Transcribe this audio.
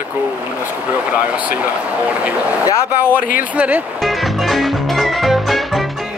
At gå uden at skulle høre på dig og se dig over det hele. Jeg er bare over det hele, sådan er det.